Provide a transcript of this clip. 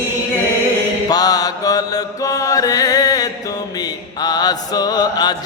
পাগল করে তুমি আসো আজ।